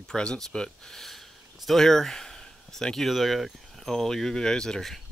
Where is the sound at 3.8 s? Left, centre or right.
Centre.